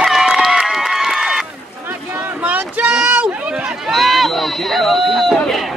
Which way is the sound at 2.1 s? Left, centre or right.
Right.